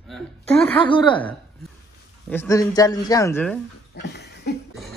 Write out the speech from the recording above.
कहाँ खाएको र? यस्तो च्यालेन्ज कहाँ हुन्छ?